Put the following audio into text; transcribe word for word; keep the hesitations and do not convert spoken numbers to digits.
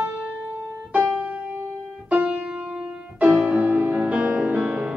(no speech)